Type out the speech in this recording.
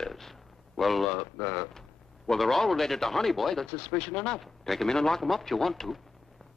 Yes. Well, they're all related to Honeyboy. That's suspicion enough. Take 'em in and lock 'em up if you want to.